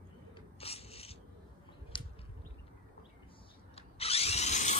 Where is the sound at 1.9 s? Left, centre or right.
Centre.